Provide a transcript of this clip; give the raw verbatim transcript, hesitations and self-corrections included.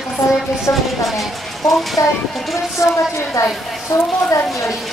火災を消し止めるため、本隊特別消火中隊消防団により。